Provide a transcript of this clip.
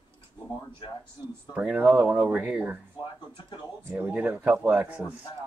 Lamar Jackson. Bringing another one over here. Flacco took it old Yeah, we did have a couple X's.